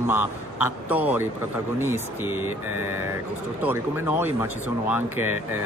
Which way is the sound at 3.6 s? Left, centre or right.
Centre.